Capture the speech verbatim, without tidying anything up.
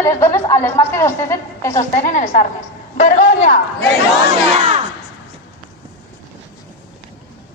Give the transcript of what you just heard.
Les dones a les mans que sostenen, que sostenen les armes. Vergonya! Vergonya!